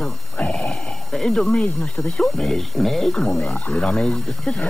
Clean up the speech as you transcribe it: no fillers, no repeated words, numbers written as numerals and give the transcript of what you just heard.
明治の人でしょ。明治も明治、裏明治です。ちょっと。